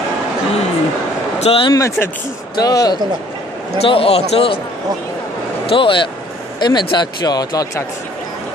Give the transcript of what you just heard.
这没在，这哦这，这哎没在叫老扎。